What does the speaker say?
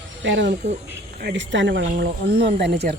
വേറെ നമുക്ക് അടിസ്ഥാന വളങ്ങളോ ഒന്നും തന്നെ ചേർക്കാം.